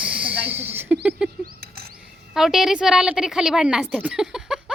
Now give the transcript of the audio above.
अहो, टेरेसवर आलं तरी खाली भांडणं असतात.